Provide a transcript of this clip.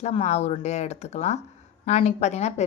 மாவு உருண்டையாக எடுத்துக்கலாம். நான் இன்றைக்கி பார்த்தீங்கன்னா